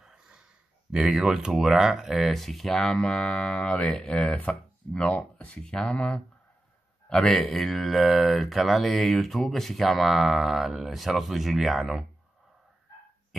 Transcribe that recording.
Di agricoltura, si chiama, vabbè, no, si chiama, vabbè, il canale YouTube si chiama Il Salotto di Giuliano.